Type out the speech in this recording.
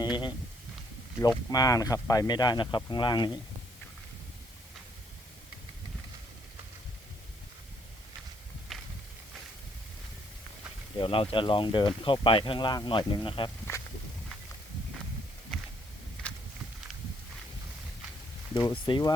นี้ รกมากนะครับ ไปไม่ได้นะครับข้างล่างนี้ เดี๋ยวเราจะลองเดินเข้าไปข้างล่างหน่อยนึงนะครับ ดูซิว่า